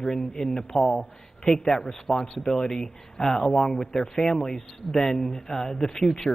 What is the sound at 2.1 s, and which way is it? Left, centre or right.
Speech, centre.